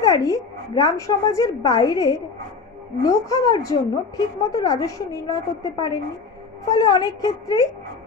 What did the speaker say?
গ্রাম সমাজের বাইরের লোক হওয়ার জন্য ঠিকমতো রাজস্ব নির্ণয় করতে পারেননি। ফলে অনেক ক্ষেত্রেই